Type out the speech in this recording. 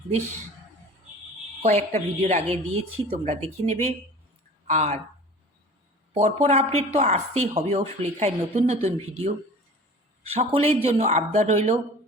বেশ কয়েকটা ভিডিওর আগে দিয়েছি, তোমরা দেখে নেবে। আর পরপর আপডেট তো আসতেই হবে ও সুলেখায় নতুন নতুন ভিডিও। সকলের জন্য আবদার রইল।